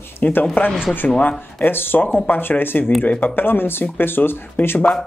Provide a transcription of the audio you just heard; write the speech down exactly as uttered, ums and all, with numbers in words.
Então, pra gente continuar, é só compartilhar esse vídeo aí para pelo menos cinco pessoas, pra gente bater